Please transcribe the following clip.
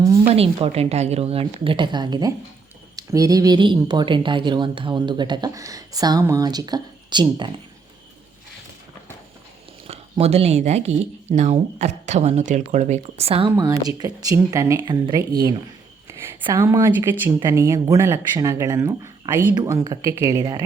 ತುಂಬಾ ಇಂಪಾರ್ಟೆಂಟ್ ಆಗಿರುವ ಘಟಕ ಆಗಿದೆ. Very very important ಆಗಿರುವಂತಹ ಒಂದು ಘಟಕ ಸಾಮಾಜಿಕ ಚಿಂತನೆ. ಮೊದಲನೆಯದಾಗಿ ನಾವು ಅರ್ಥವನ್ನು ತಿಳ್ಕೊಳ್ಬೇಕು. ಸಾಮಾಜಿಕ ಚಿಂತನೆ ಅಂದರೆ ಏನು? ಸಾಮಾಜಿಕ ಚಿಂತನೆಯ ಗುಣಲಕ್ಷಣಗಳನ್ನು 5 ಅಂಕಕ್ಕೆ ಕೇಳಿದ್ದಾರೆ.